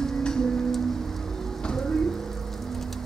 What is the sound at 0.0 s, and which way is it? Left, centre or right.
Music, centre.